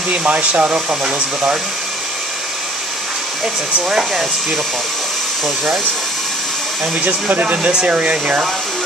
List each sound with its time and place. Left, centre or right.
0.2 s speech: right
1.0 s speech: right
7.0 s speech: right